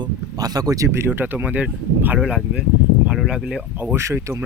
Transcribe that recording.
আশা করছি ভিডিওটা তোমাদের ভালো লাগবে। ভালো লাগলে অবশ্যই তোমরা।